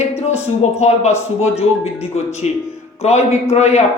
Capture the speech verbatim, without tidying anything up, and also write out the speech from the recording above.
ক্ষেত্রেও শুভ ফল বা শুভ যোগ বৃদ্ধি করছে। ক্রয় বিক্রয়ে।